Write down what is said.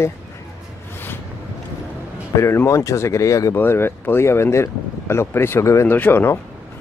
Pero el Moncho se creía que podía vender a los precios que vendo yo, ¿no?